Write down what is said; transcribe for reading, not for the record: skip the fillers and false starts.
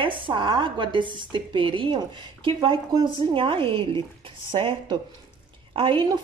Essa água desses temperinhos que vai cozinhar ele, certo? Aí no